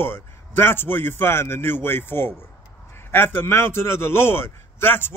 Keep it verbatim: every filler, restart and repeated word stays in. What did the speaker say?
That's where you find the new way forward. At the mountain of the Lord, that's where